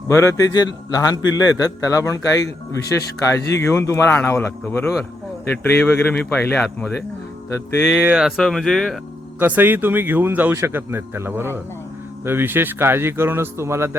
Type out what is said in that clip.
बरं, ते जे लहान पिल्लं येतात त्याला पण काही विशेष काळजी घेऊन तुम्हाला आणावं लागतं, बरोबर? हो. ते ट्रे वगैरे मी पाहिले आतमध्ये, तर ते असं म्हणजे कसंही तुम्ही घेऊन जाऊ शकत नाहीत त्याला, बरोबर? नाही. तर विशेष काळजी करूनच तुम्हाला त्या.